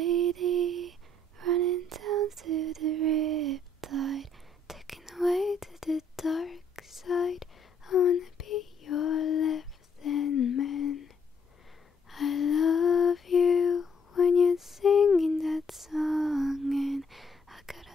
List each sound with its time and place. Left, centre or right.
0.0 s lullaby: right
4.6 s whispering: centre
6.7 s whispering: left
12.1 s lullaby: left
15.2 s lullaby: centre